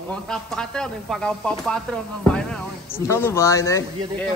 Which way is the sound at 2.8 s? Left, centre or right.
Centre.